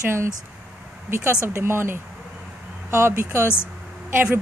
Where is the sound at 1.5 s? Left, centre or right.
Right.